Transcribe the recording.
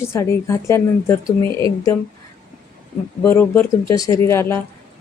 साडी घातल्यानंतर तुम्ही एकदम बरोबर तुमच्या शरीराला.